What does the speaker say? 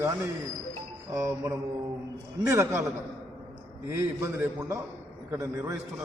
కానీ మనము అన్ని రకాలుగా ఏ ఇబ్బంది లేకుండా ఇక్కడ నిర్వహిస్తున్నారు.